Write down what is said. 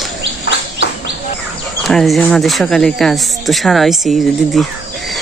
আর যে আমাদের সকালের কাজ তো সারা হয়েছে, দিদি।